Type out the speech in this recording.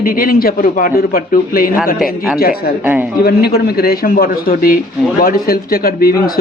Detailing చెప్పరు, పాటూరు పట్టు plain ఇచ్చేస్తారు. ఇవన్నీ కూడా మీకు రేషం బార్డర్స్ తోటి, body self checkered వీవింగ్స్.